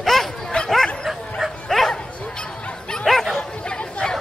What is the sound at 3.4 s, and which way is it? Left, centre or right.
Chatter, left.